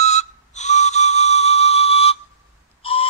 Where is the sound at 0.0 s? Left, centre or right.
Centre.